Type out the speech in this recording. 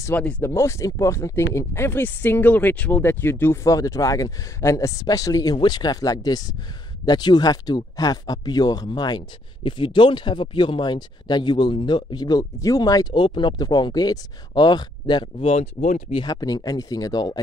What is the most important thing in every single ritual that you do for the dragon, and especially in witchcraft like this, that you have to have a pure mind. If you don't have a pure mind, then you might open up the wrong gates, or there won't be happening anything at all.